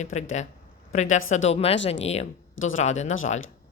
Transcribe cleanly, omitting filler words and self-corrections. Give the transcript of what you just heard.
прийде. Прийде все до обмежень і до зради, на жаль.